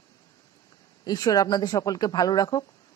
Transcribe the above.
ঈশ্বর আপনাদের সকলকে ভালো রাখুক।